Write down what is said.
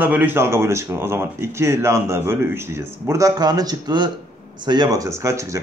Bölü 3 dalga boyuyla çıkıyor. O zaman 2 lambda bölü 3 diyeceğiz. Burada K'nın çıktığı sayıya bakacağız. Kaç çıkacak?